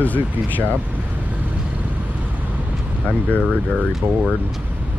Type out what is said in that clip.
Suzuki shop. I'm very, very bored.